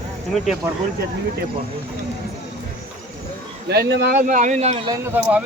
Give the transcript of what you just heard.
तुम्ही टेपर बोलते, मी टेपर बोलतो. लाईन मागत मग आम्ही लाईन सांगू आम्ही.